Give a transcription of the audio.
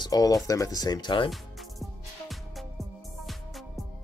All of them at the same time.